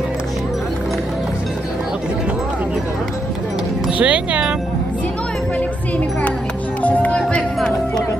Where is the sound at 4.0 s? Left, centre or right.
Centre.